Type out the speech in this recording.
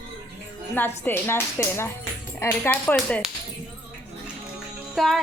नाचते नाचते ना. अरे, काय पळतंय काय?